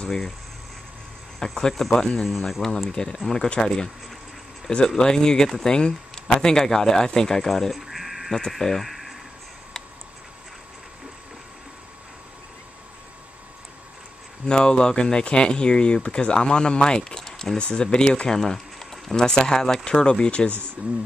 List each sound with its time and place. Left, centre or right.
1.4 s speech: centre
2.2 s speech: centre
2.6 s speech: centre
7.8 s bleat: centre
8.5 s speech: centre
14.4 s speech: left
17.6 s speech: left; by 19.1 s centre
19.1 s speech: centre